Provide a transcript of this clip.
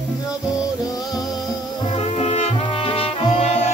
Te adora.